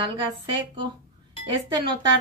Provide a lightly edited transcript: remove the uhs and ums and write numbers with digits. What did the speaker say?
Salga seco. Este no tarda.